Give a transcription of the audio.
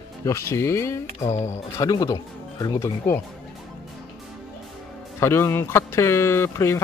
역시 사륜구동이고 사륜 카트 프레임.